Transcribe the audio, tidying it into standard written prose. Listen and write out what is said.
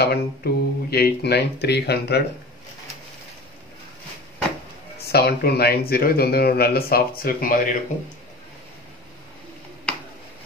7289 300 7290. இது வந்து ஒரு நல்ல சாஃப்ட் சில்க் மாதிரி இருக்கும்.